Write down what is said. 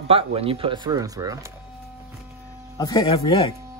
Back when you put a through and through. I've hit every egg.